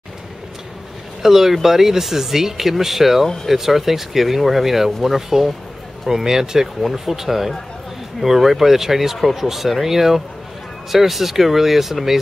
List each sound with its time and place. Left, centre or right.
1.2 s speech: centre
6.8 s speech: centre